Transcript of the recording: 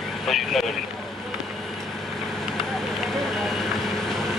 Teşekkür ederim.